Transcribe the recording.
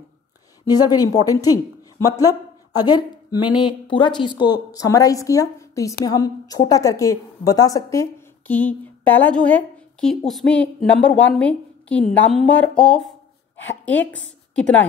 These are very important thing. मतलब अगर मैंने पूरा चीज़ को समराइज किया तो इसमें हम छोटा करके बता सकते हैं कि पहला जो है कि उसमें नंबर 1 में कि number of x कितना है।